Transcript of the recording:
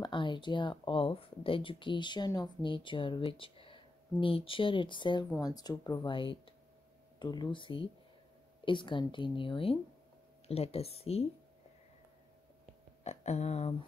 Idea of the education of nature, which nature itself wants to provide to Lucy, is continuing. Let us see.